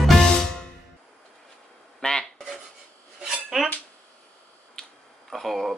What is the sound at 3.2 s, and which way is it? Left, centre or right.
Cutlery, centre.